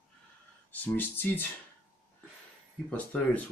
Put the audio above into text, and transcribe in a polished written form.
Сместить и поставить.